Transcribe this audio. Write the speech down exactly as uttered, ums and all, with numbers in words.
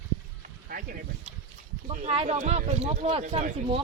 ขายจังไดบัด บ่ขายดอกมาไปมกรถซ้ำสิมก